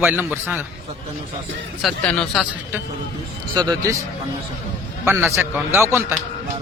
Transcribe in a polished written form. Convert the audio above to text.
Mobile number सांगा. 9766. 9766. 37. 37. 50 51. 5051. गाव कोणता आहे?